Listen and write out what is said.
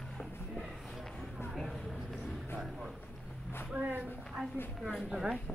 I think you're right.